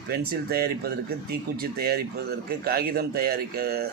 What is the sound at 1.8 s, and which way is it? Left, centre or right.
Speech, right.